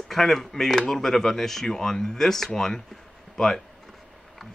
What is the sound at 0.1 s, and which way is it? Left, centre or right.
Speech, centre.